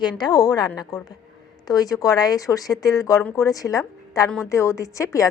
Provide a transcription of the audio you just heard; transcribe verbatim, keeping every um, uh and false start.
চিকেনটা ও রান্না করবে। তো ওই যে কড়াইয়ে সর্ষের তেল গরম করেছিলাম, তার মধ্যে ও দিচ্ছে পেঁয়াজ।